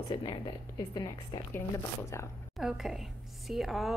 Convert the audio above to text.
In there, that is the next step, getting the bubbles out. Okay, see all